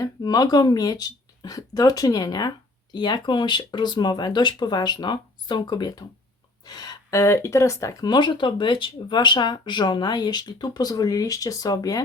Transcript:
Mogą mieć do czynienia jakąś rozmowę dość poważną z tą kobietą. I teraz tak, może to być wasza żona, jeśli tu pozwoliliście sobie.